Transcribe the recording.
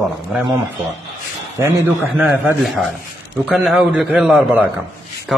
Vraiment محفورة. يعني دوك حنايا في هاد الحالة لو كان نعاود لك غير l'arbre à cames.